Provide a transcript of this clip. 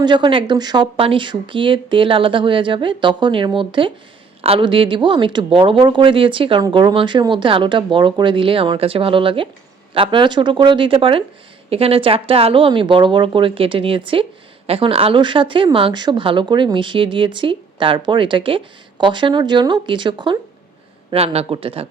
যখন একদম সব পানি শুকিয়ে তেল আলাদা হয়ে যাবে তখন এর মধ্যে আলু দিয়ে দিব। আমি একটু বড় বড় করে দিয়েছি, কারণ গরু মাংসের মধ্যে আলুটা বড় করে দিলে আমার কাছে ভালো লাগে। আপনারা ছোট করেও দিতে পারেন। এখানে 4টা আলু আমি বড় বড় করে কেটে নিয়েছি। এখন আলুর সাথে মাংস ভালো করে মিশিয়ে দিয়েছি। তারপর এটাকে কষানোর জন্য কিছুক্ষণ রান্না করতে থাকব।